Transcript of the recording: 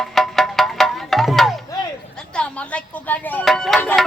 மறைக்குகனே.